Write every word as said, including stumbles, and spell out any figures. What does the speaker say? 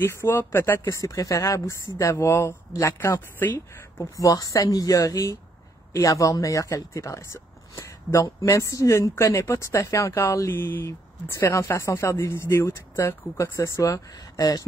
Des fois, peut-être que c'est préférable aussi d'avoir de la quantité pour pouvoir s'améliorer et avoir une meilleure qualité par la suite. Donc, même si je ne connais pas tout à fait encore les différentes façons de faire des vidéos TikTok ou quoi que ce soit, euh, je